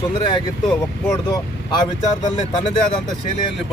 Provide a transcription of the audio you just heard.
ತೊಂದರೆ ಆಗಿತ್ತು ವಕ್ಫ್ ಬೋರ್ಡ್ದು. ಆ ವಿಚಾರದಲ್ಲಿ ತನ್ನದೇ ಆದಂಥ ಶೈಲಿಯಲ್ಲಿ.